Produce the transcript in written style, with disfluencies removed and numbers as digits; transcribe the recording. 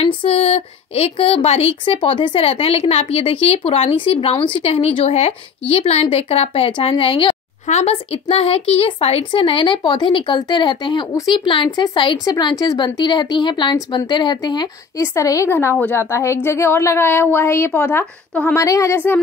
Plants एक बारीक से पौधे से रहते हैं, लेकिन आप ये देखिए, ये पुरानी सी ब्राउन सी टहनी जो है, ये प्लांट देखकर आप पहचान जाएंगे। हाँ, बस इतना है कि ये साइड से नए नए पौधे निकलते रहते हैं, उसी प्लांट से साइड से ब्रांचेस बनती रहती हैं, प्लांट्स बनते रहते हैं, इस तरह ये घना हो जाता है। एक जगह और लगाया हुआ है ये पौधा। तो हमारे यहाँ जैसे हमने